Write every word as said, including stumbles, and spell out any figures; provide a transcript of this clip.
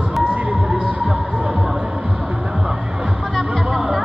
On a appris à faire ça.